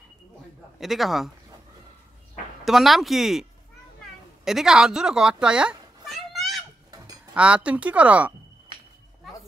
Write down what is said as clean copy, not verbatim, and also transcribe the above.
এদিকে হ, তোমার নাম কি? এদিকে আর জোরে কো আটটু আয়া। আর তুমি কি করো?